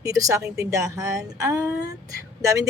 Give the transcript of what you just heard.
Dito sa aking tindahan. At daming